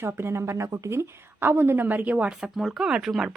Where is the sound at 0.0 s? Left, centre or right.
Right.